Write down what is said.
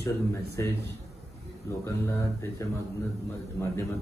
Message लोकांना त्याच्या माध्यमातून.